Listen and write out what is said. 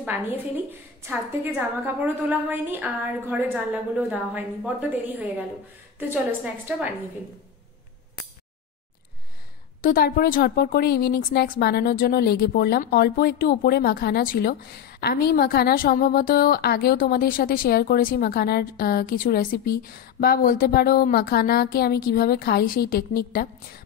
বানিয়ে ফেলি। ছাদ থেকে জামা কাপড়ও তোলা হয়নি আর ঘরের জানলাগুলোও দেওয়া হয়নি, বড্ড দেরি হয়ে গেল। তো চলো স্ন্যাক্সটা বানিয়ে ফেলি। তো তারপরে ঝটপট করে ইভিনিং স্ন্যাক্স বানানোর জন্য লেগে পড়লাম। অল্প একটু ওপরে মাখানা ছিল। আমি মাখানা সম্ভবত আগেও তোমাদের সাথে শেয়ার করেছি মাখানার কিছু রেসিপি, বা বলতে পারো মাখানাকে আমি কিভাবে খাই সেই টেকনিকটা।